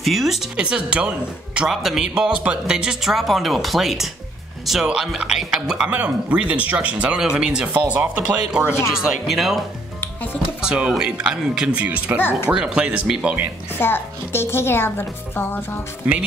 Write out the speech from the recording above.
Confused. It says don't drop the meatballs, but they just drop onto a plate. So I'm gonna read the instructions. I don't know if it means it falls off the plate or if it just like, you know. I think it falls off. I'm confused, but we're gonna play this meatball game. So they take it out, but it falls off. Maybe.